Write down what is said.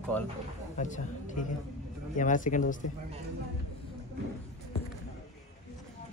Call. अच्छा ठीक है, ये हमारा सेकंड दोस्त है।